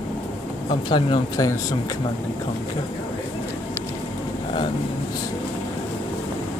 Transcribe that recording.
I'm planning on playing some Command and Conquer, and